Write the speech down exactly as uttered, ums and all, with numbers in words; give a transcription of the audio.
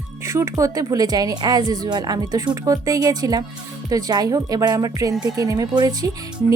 Shoot করতে ভুলে যাইনি, অ্যাজ ইউজুয়াল আমি তো শ্যুট করতেই গেছিলাম। তো যাই হোক, এবার আমরা ট্রেন থেকে নেমে পড়েছি।